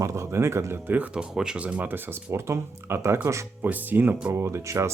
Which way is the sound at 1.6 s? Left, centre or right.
Right.